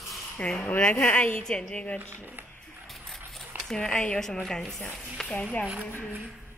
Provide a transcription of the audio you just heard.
哎，我们来看阿姨剪这个纸，请问阿姨有什么感想？感想就是。